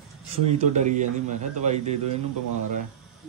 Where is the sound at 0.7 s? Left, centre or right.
Centre.